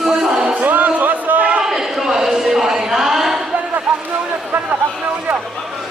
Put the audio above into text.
좋아, 좋았어. 8번 매트로 와주시기 바랍니다. 기다리다 가슴에 올려, 기다리다 가슴에 올려.